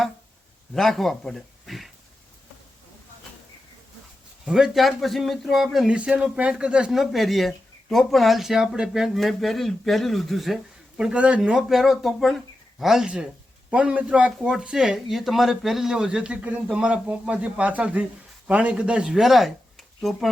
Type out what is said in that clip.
રાખવા પડે. હવે ત્યાર પછી મિત્રો, આપણે નીચેનું પેન્ટ કદાચ ન પહેરીએ તો પણ હાલશે. આપણે પેન્ટ મેં પહેરી લીધું છે, પણ કદાચ ન પહેરો તો પણ હાલશે. પણ મિત્રો, આ કોટ છે એ તમારે પહેરી લેવો, જેથી કરીને તમારા પંપમાંથી પાછળથી પાણી કદાચ વેરાય તો પણ.